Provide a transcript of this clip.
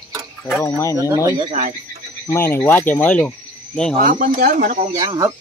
Rồi con máy này mới, máy này quá trời mới luôn. Đây hội bánh chớn mà nó còn vàng hực.